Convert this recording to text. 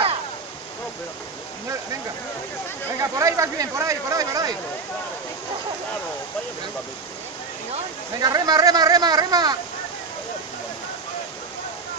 Venga, venga, por ahí vas bien, por ahí, por ahí, por ahí. Venga, rema, rema, rema, rema.